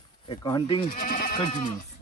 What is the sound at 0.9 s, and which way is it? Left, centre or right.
Speech, left.